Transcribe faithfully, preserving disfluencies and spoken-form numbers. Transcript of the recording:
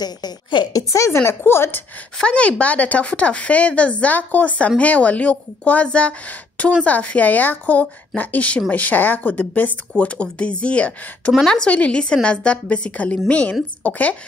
Okay, it says in a quote, fanya ibada, tafuta fedha zako, samehe waliokukwaza, tunza afya yako na ishi maisha yako. The best quote of this year. To my non-Swahili listeners, that basically means, okay,